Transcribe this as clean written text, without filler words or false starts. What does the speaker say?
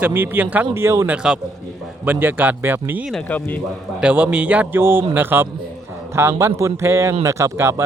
จะมีเพียงครั้งเดียวนะครับ บรรยากาศแบบนี้นะครับนี่แต่ว่ามีญาติโยมนะครับ ทางบ้านพลแพงนะครับกับ